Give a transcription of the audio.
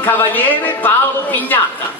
Cavaliere Paolo Pignata.